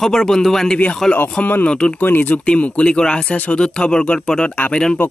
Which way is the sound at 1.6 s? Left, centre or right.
Left.